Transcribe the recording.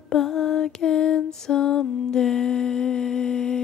Again someday.